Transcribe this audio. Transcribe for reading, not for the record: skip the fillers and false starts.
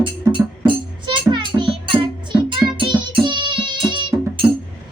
সেখানে পাচ্ছি কাবিজির।